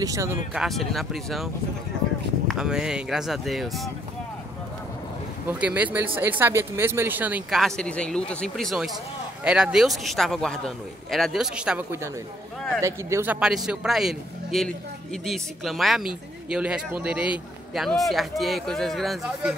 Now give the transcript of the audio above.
Estando no cárcere, na prisão. Amém, graças a Deus. Porque mesmo ele sabia que mesmo ele estando em cárceres, em lutas, em prisões, era Deus que estava guardando ele, era Deus que estava cuidando ele. Até que Deus apareceu para ele e ele disse: clamai a mim, e eu lhe responderei, e anunciar-te-ei coisas grandes e firmes.